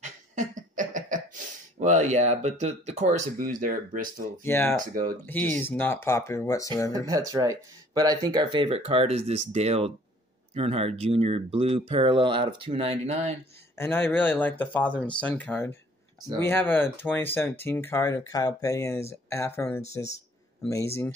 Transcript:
Well, yeah, but the chorus of boos there at Bristol a few weeks ago. He's not popular whatsoever. That's right. But I think our favorite card is this Dale Earnhardt Jr. blue parallel out of 299. And I really like the father and son card. So, we have a 2017 card of Kyle Petty and his afro, and it's just amazing.